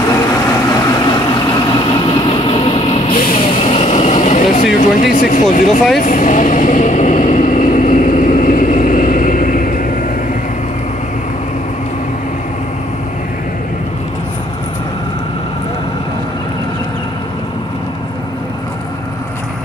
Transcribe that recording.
Let's see U20 6405.